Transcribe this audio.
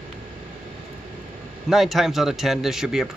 9 times out of 10, this should be a